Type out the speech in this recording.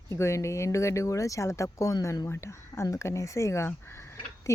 ఇగోండి ఎండుగడ్డి కూడా చాలా తక్కువ ఉందన్నమాట. అందుకనేసి ఇక.